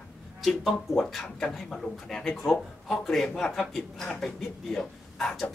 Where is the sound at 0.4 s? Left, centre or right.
Centre.